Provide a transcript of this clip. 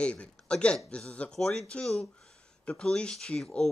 Haven. Again, this is according to the police chief.